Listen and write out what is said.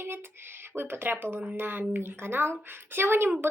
Привіт! Ви потрапили на мій канал. Сьогодні ми